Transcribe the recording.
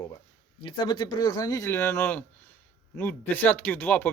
І це ми ці предохранителі, наверно, ну, десятків два.